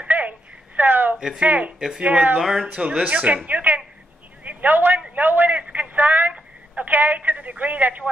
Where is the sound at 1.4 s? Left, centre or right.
Right.